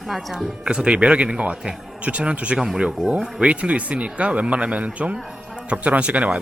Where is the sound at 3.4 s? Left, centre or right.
Right.